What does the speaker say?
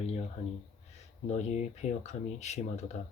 멀리하니 너희의 패역함이 심하도다.